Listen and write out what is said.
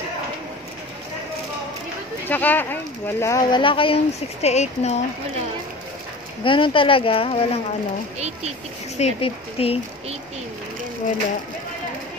Tsaka, ay, wala. Wala kayong 68, no? Wala. Ganun talaga. Walang ano. 80, 60, 60, 50. 18. Ganun. Wala.